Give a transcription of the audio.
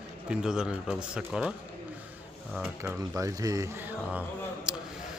পিণ্ডদানের ব্যবস্থা করা, কারণ বাইরে।